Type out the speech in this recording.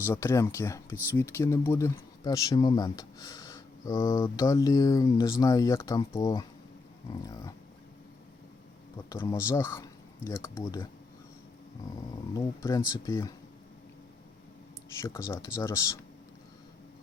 Затримки підсвітки не буде. Перший момент. Далі не знаю, як там по тормозах, як буде. Ну, в принципі, що казати, зараз.